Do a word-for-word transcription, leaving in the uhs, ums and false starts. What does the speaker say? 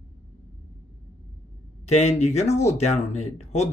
Then you're gonna hold down on it. Hold